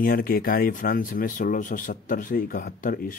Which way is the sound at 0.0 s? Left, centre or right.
Left.